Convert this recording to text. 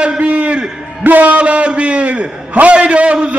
Bir, dualar bir. Haydi omuz.